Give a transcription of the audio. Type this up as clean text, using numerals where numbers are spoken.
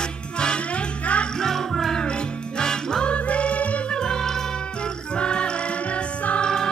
'Cause it ain't got no worry. Just moseying along with a smile and a song.